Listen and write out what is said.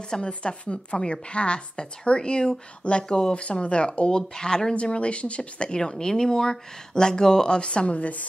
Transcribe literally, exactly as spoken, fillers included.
Some of the stuff from, from your past that's hurt you, let go of some of the old patterns in relationships that you don't need anymore, let go of some of this.